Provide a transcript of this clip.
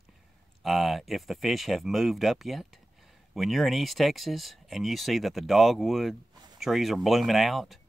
if the fish have moved up yet. When you're in East Texas and you see that the dogwood trees are blooming out,